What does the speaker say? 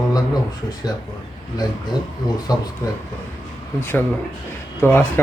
ভালো লাগলে অবশ্যই শেয়ার করেন, লাইক দেন এবং সাবস্ক্রাইব করেন। ইনশাল্লাহ। তো আজকে।